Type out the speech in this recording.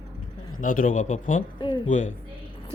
놔두라고 아빠 폰? 응. 왜?